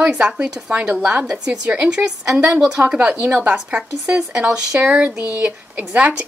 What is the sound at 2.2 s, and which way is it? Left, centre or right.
Speech, centre.